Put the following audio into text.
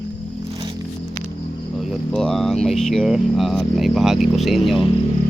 So yun po ang may share at maibahagi ko sa inyo.